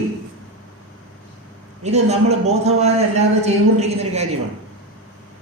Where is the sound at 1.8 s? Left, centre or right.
Right.